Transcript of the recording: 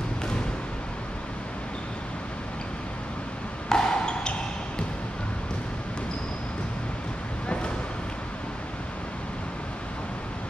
(no speech)